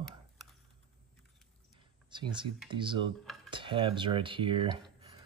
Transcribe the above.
So you can see these little tabs right here.